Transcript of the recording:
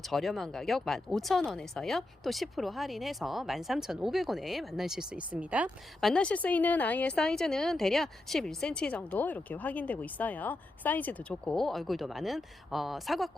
저렴한 가격 15,000원에서요. 또 10% 할인해서 13,500원에 만나실 수 있습니다. 만나실 수 있는 아이의 사이즈는 대략 11cm 정도 이렇게 확인되고 있어요. 사이즈도 좋고 얼굴도 많은 사과꽃.